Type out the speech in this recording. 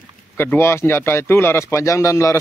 Kedua senjata itu laras panjang dan laras